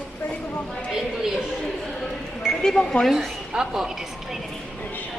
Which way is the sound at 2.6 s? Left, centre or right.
Centre.